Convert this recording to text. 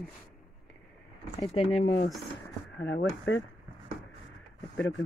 Ahí tenemos a la huésped. Espero que